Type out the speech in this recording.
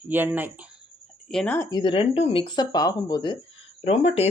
எண்ணெய். ஏன்னா இது ரெண்டும் மிக்ஸ்அப் ஆகும்போது ரொம்ப டேஸ்ட்.